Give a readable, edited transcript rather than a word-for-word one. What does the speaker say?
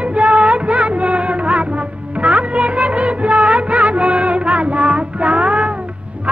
जो जाने वाला, आके नहीं जो जाने वाला चांद।